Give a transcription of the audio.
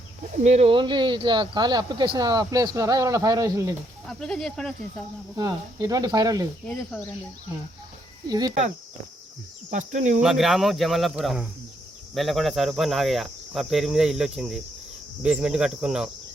మీరు ఓన్లీ ఇట్లా ఖాళీ అప్లికేషన్ అప్లై చేసుకున్నారా? ఎవరైనా ఫైర్ వేసిన లేదు? అప్లికేషన్ చేసుకొని వచ్చింది సార్ మాకు. ఎటువంటి ఫైర్ లేదు? ఏది ఫైర్ లేదు. ఇది ఫస్ట్ నీవు మా గ్రామం జమల్లాపురం, బెల్లకొండ స్వరూప నాగయ్య. మా పేరు మీద ఇల్లు వచ్చింది, బేస్మెంట్ కట్టుకున్నాం.